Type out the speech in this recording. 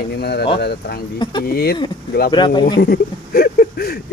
Ini mah rada-rada terang dikit, gelap. Berapa ini?